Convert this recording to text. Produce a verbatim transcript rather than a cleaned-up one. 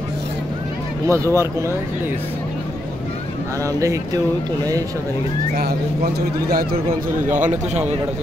তোমার জোয়ার কোনায় চলে গেছে, আর আমরা শিখতেও কোনায় শতানি গেছে। কোন ছবি তুলি যায় তোর কোন ছবি অনেক তো সবাই।